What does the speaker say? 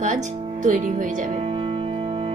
কাজ তৈরি হয়ে যাবে।